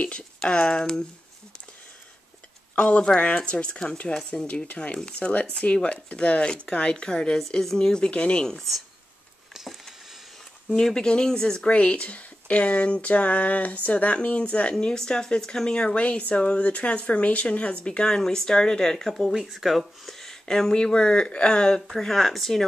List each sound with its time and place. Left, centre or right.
0.4 s speech: centre
2.7 s speech: left
10.8 s speech: centre
21.8 s speech: centre